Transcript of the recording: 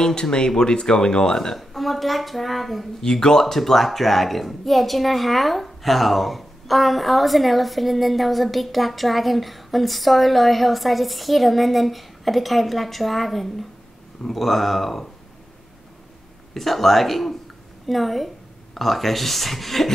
To me what is going on. I'm a black dragon. You got to Black Dragon. Yeah, do you know how? How? I was an elephant and then there was a big black dragon on so low health, so I just hit him and then I became Black Dragon. Wow. Is that lagging? No. Oh, okay, just.